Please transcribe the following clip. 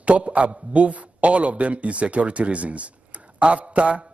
Top above all of them is security reasons. After